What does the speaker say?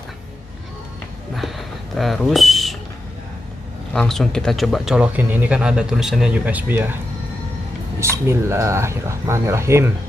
Nah, terus langsung kita coba colokin. Ini kan ada tulisannya USB ya. Bismillahirrahmanirrahim.